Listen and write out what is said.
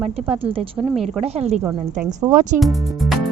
మట్టి పాత్రలు తెచ్చుకొని మీరు కూడా హెల్తీగా ఉండండి. Thanks for watching.